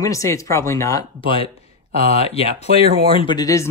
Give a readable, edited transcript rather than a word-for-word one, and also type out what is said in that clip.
I'm going to say it's probably not, but yeah, player worn, but it is